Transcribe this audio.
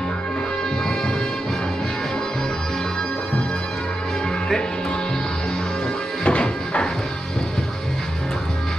Oke.